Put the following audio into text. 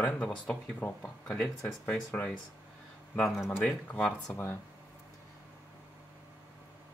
Бренда Восток Европа. Коллекция Space Race. Данная модель кварцевая.